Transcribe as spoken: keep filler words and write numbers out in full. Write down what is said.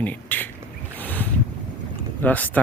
Minute. রাস্তা।